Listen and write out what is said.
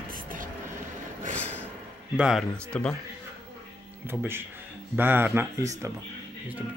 Bērna istaba. To bišķi bērna istaba. Istaba.